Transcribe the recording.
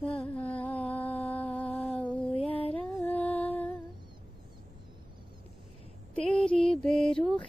ओ यारा, तेरी बेरुखी।